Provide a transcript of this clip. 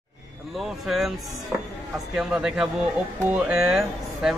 Hello friends, আজকে আমরা দেখাবো Oppo A7।